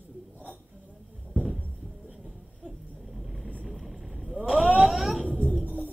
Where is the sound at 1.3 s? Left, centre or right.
Centre.